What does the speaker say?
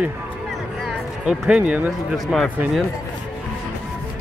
Opinion, this is just my opinion.